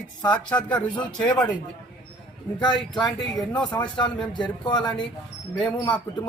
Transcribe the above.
సాక్షాత్గా రుజువు చేయబడింది. ఇంకా ఇట్లాంటి ఎన్నో సంవత్సరాలు మేము జరుపుకోవాలని మేము మా కుటుంబ.